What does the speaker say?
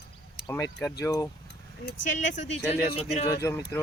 Comment કરજો. અને છેલ્લે સુધી જોજો છેલ્લે સુધી મિત્રો. જોજો મિત્રો.